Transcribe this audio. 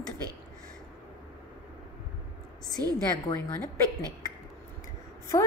The way. See, they are going on a picnic.